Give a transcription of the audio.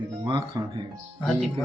માખણ હે. હાથી.